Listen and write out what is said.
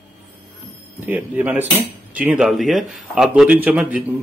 ठीक है, ये मैंने इसमें चीनी डाल दी है। आप 2-3 चम्मच।